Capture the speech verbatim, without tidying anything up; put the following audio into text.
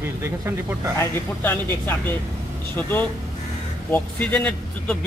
দেখেছেন রিপোর্টটা? হ্যাঁ, রিপোর্টটা আমি দেখছি। আপনি শুধু অক্সিজেনের তো।